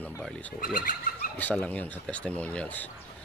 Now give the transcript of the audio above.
Ng barley. So yun, isa lang yun sa testimonials.